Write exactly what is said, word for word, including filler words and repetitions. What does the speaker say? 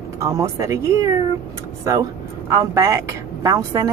Almost at a year. So I'm back bouncing.